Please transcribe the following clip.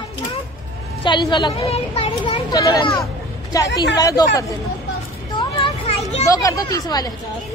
40 वाला चलो रहने दो। 30 वाले दो कर देना, दो कर दो 30 वाले।